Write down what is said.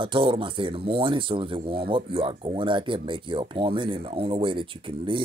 I told him, I said, in the morning, as soon as it warm up, you are going out there, make your appointment, and the only way that you can live.